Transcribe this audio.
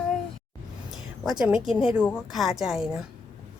ว่าจะไม่กินให้ดูก็คาใจนะ